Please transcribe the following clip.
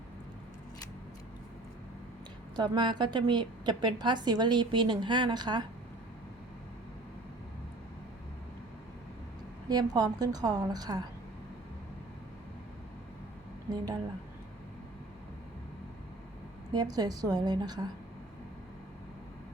ต่อมาก็จะเป็นพระศิวลีปี15นะคะ เลี่ยมพร้อมขึ้นคอแล้วค่ะ นี่ด้านหลัง เลี่ยมสวยๆเลยนะคะ